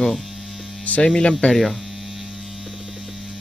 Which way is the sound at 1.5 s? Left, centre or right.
Centre.